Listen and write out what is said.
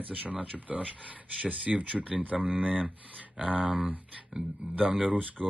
Що начебто аж з часів чуть ли там не давньоруського.